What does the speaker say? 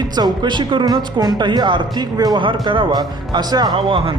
चौकशी करूनच कोणताही आर्थिक व्यवहार करावा, असे आवाहन.